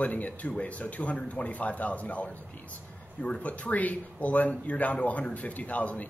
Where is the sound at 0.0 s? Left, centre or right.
Left.